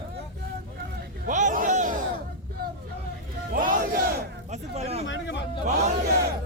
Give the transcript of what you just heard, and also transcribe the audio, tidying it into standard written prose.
வாழ்க! வாழ்க! வாழ்க!